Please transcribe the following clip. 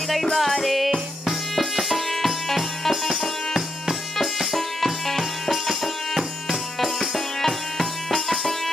திகழ்வாரே.